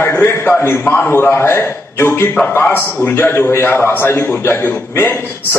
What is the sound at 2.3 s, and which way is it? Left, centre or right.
A man's voice, left.